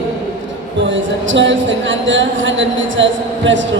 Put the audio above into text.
Boys at 12 and under 100 meters breaststroke.